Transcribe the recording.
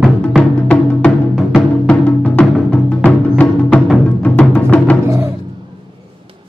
(no speech)